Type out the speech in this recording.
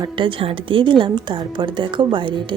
ঘরটা ঝাঁট দিয়ে দিলাম, তারপর দেখো বাইরেটা।